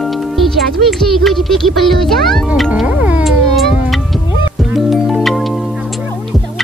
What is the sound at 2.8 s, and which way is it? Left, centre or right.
Music, right.